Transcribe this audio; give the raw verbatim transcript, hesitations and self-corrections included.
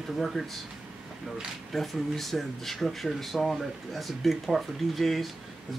The records, you know, definitely we said the structure of the song, that that's a big part for D Js. It's